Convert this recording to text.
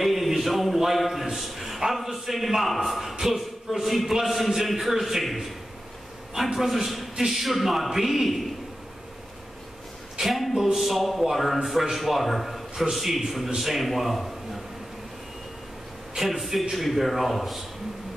In his own likeness. Out of the same mouth proceed blessings and cursings. My brothers, this should not be. Can both salt water and fresh water proceed from the same well? No. Can a fig tree bear olives?